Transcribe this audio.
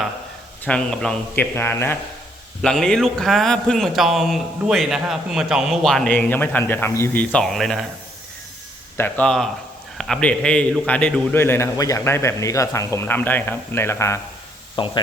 ช่างกำลังเก็บงานนะ หลังนี้ลูกค้าเพิ่งมาจองด้วยนะฮะเพิ่งมาจองเมื่อวานเองยังไม่ทันจะทำ EP 2เลยนะฮะ แต่ก็ อัปเดตให้ลูกค้าได้ดูด้วยเลยนะว่าอยากได้แบบนี้ก็สั่งผมทำได้ครับ ในราคา